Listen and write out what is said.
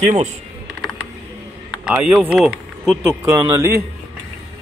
Aqui, moço. Aí eu vou cutucando ali.